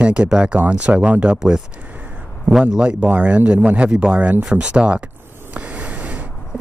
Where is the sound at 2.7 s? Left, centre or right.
Centre.